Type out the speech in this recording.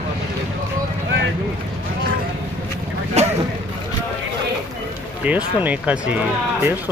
1381, 1300.